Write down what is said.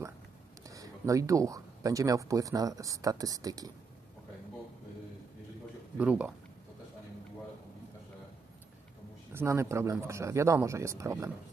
No i duch będzie miał wpływ na statystyki. Grubo. Znany problem w grze. Wiadomo, że jest problem.